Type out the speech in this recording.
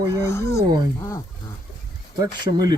Ой-ой-ой. Так що ми